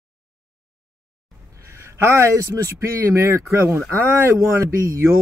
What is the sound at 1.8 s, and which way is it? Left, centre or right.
Speech, right.